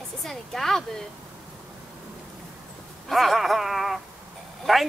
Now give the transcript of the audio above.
Es ist eine Gabel. Hahaha. Rein.